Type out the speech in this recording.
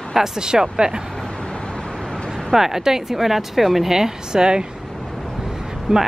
That's the shop bit. Right, I don't think we're allowed to film in here, so we might